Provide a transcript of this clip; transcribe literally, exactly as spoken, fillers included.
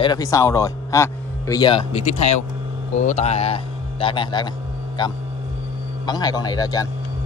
Để ra phía sau rồi ha. Thì bây giờ việc tiếp theo của Tài Đạt nè, Đạt nè, cầm bắn hai con này ra cho anh.